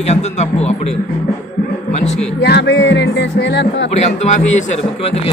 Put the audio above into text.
ఎంత ఉంది అప్పు అప్పుడు మనిషికి? 52,000 ఎంత. ఇప్పుడు ఎంత మాఫీ చేశారు ముఖ్యమంత్రి?